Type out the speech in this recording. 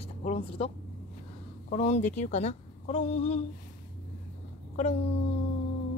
コロンするとコロンできるかな。コロンコロン。